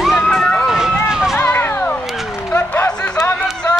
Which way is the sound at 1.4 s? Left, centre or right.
Left.